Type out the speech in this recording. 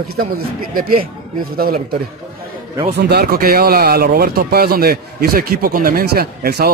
Aquí estamos de pie y disfrutando la victoria. Vemos un Darko que ha llegado a la Roberto Páez, donde hizo equipo con Demencia el sábado.